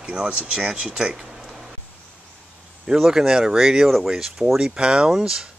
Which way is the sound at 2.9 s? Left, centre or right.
Centre.